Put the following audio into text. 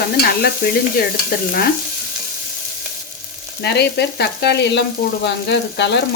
வந்து நல்லா பிழிஞ்சு எடுத்துடலாம். நிறைய பேர் தக்காளி எல்லாம் போடுவாங்க, அது கலர்.